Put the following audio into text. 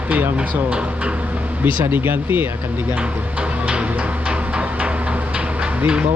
Tapi yang so bisa diganti akan diganti. Nah, ini dia. Di bawah.